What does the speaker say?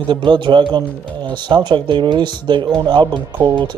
The Blood Dragon soundtrack, they released their own album called